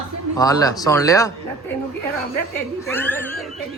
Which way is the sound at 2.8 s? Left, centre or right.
Centre.